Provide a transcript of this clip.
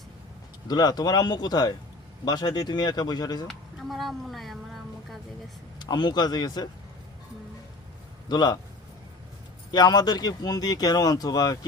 দোলা, তোমার আম্মু কোথায়? বাসায় দিয়ে তুমি একা বসে রয়েছো? আমার আম্মু নাই, আমার আম্মু কাজে গেছে। আম্মু কাজে গেছে। দোলা, এ আমাদেরকে ফোন দিয়ে কেন আনছো বা কি?